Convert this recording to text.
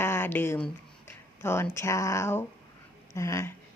ดื่ม ตอนเช้า นะคะ